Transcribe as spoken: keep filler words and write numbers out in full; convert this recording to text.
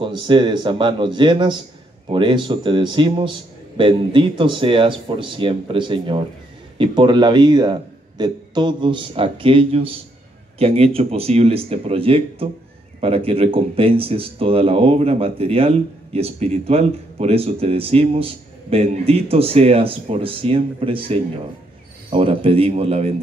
Concedes a manos llenas, por eso te decimos, bendito seas por siempre, Señor. Y por la vida de todos aquellos que han hecho posible este proyecto, para que recompenses toda la obra material y espiritual. Por eso te decimos, bendito seas por siempre, Señor. Ahora pedimos la bendición.